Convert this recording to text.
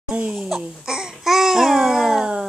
Hey. Oh.